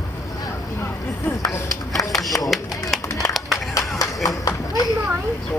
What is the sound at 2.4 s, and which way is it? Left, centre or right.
Music, centre.